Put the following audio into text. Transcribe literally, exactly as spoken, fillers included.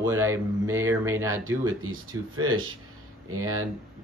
What I may or may not do with these two fish. And